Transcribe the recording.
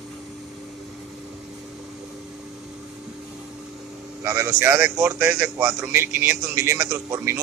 La velocidad de corte es de 4500 milímetros por minuto.